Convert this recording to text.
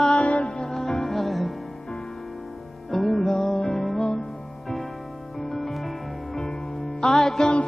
Life, oh Lord, I can.